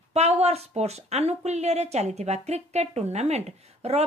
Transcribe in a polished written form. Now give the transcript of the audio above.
Power sports ଆନୁକୂଲ୍ୟରେ ଚାଲିଥିବା cricket tournament.